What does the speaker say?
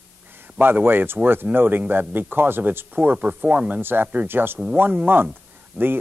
By the way, it's worth noting that because of its poor performance, after just 1 month, the